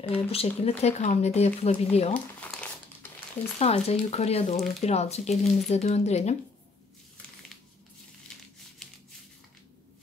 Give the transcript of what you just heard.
Bu şekilde tek hamlede yapılabiliyor. Sadece yukarıya doğru birazcık elimizle döndürelim.